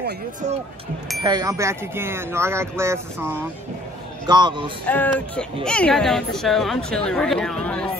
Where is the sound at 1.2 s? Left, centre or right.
Centre.